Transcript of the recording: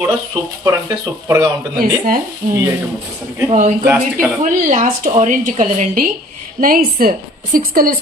కూడా సూపర్ అంటే సూపర్ గా ఉంటుందండి. Yes, sir. ఈ ఐటమ్ వచ్చేసరికి ఇంకా last colour. Beautiful last orange colour అండి. Nice, six colours.